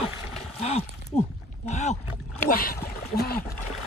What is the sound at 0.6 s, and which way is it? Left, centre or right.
Speech, left.